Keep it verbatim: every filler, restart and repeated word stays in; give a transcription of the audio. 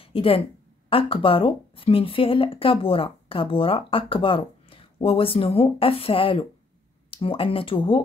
إذن أكبر من فعل كبر، كبر أكبر، ووزنه أفعل، مؤنثة.